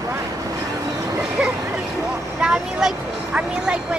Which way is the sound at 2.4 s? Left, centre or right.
Centre.